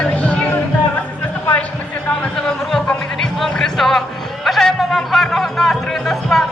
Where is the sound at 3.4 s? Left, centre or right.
Centre.